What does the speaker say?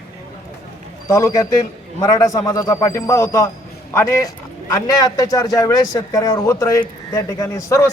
तालुक्यातील मराठा समाजाचा पाठिंबा होता आणि अन्याय अत्याचार ज्यावेळेस शेतकऱ्यावर होत राहील त्या ठिकाणी सर्व.